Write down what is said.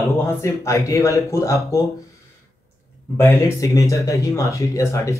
लो, वहां से आईटीआई वाले खुद आपको वैलिड सिग्नेचर का ही मार्कशीट या सर्टिफिकेट।